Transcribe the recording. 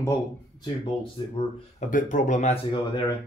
Two bolts that were a bit problematic over there.